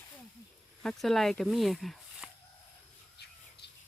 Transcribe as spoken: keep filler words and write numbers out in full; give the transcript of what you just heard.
ผักสไลด์ก็มีค่ะ